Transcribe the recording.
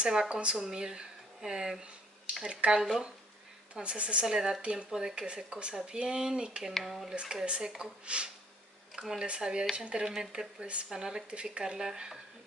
Se va a consumir el caldo, entonces eso le da tiempo de que se cosa bien y que no les quede seco. Como les había dicho anteriormente, pues van a rectificar la